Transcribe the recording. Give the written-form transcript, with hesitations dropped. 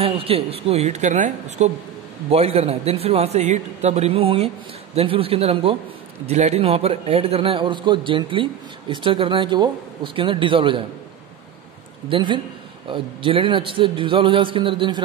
है उसको हीट करना है, उसको बॉईल करना है। Then फिर वहाँ से हीट तब रिमूव होंगी। Then फिर उसके अंदर हमको जिलेटिन वहाँ पर ऐड करना है और उसको जेंटली स्टर करना है कि वो उसके अंदर डिजॉल्व हो जाए। Then फिर जिलेटिन अच्छे से डिजॉल्व हो जाए उसके अंदर। Then फिर।